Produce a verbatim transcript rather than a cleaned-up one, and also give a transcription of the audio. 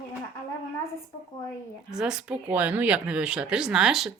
Вона, але вона заспокоює. Заспокою. Ну як не вивчила? Ти ж знаєш, що